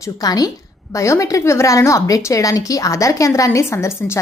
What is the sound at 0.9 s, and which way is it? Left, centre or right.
A woman's voice, left.